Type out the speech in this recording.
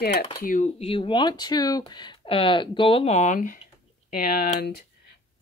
Step, you want to go along and